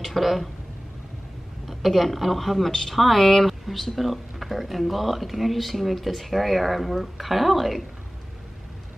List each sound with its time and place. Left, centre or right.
0.2 s speech: centre
1.7 s speech: centre